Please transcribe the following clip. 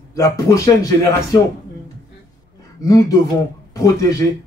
La prochaine génération. Nous devons protéger.